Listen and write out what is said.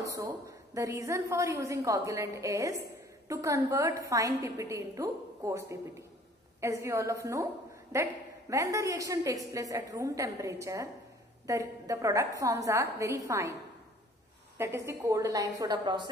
Also, the reason for using coagulant is to convert fine PPT into coarse PPT. As we all of know that when the reaction takes place at room temperature, the product forms are very fine. That is the cold lime soda process.